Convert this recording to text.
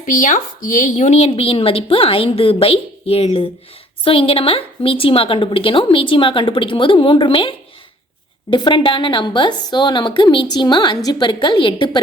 P of A union பியின் மதிப்பு 5/7. So இங்கே நம்ம மீச்சிமா கண்டுபிடிக்கணும். மீச்சிமா கண்டுபிடிக்கும் போது மூன்றுமே டிஃப்ரெண்ட்டான நம்பர்ஸ். ஸோ நமக்கு மீச்சிமா 5 பெருக்கல் 8.